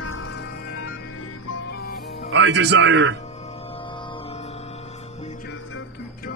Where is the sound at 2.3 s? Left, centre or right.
Right.